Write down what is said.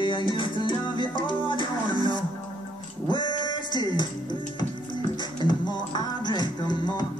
I used to love you, oh, I don't wanna know. Wasted. And the more I drink, the more.